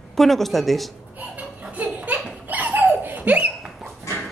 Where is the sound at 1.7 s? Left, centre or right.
Right.